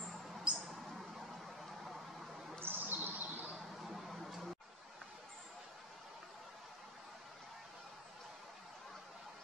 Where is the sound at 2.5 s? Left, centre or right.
Right.